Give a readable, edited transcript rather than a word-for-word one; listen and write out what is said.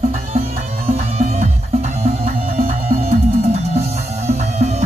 (no speech)